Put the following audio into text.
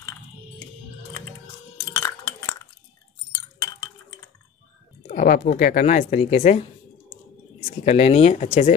अब आपको क्या करना है, इस तरीके से इसकी कर लेनी है अच्छे से।